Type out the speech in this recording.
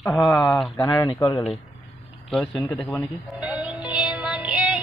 गाना निकल गए तो सुन के देखबो नाকি?